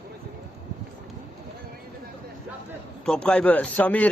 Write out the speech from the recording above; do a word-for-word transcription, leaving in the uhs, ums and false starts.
Top kaybı Samir.